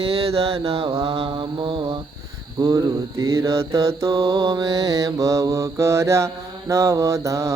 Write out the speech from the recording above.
નવામવા. ગુરુ તીરથ તો મેં ભવ કર્યા નવધામ.